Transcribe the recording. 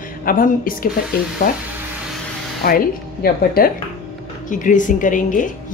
अब हम इसके ऊपर एक बार ऑयल या बटर की ग्रीसिंग करेंगे।